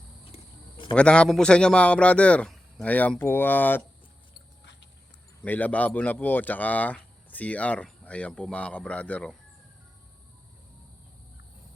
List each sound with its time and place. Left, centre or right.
0.9 s a man's voice: centre
5.5 s a man's voice: left